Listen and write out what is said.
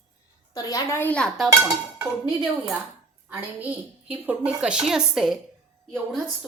तर या डाळीला आता आपण फोडणी देऊया आणि मी ही फोडणी कशी असते एवढंच.